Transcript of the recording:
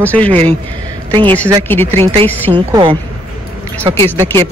Vocês verem. Tem esses aqui de 35, ó. Só que esse daqui é